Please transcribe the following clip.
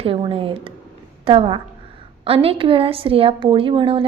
ठेवू नयेत. तवा. अनेक वेळा स्त्रिया पोळी बनवल्या.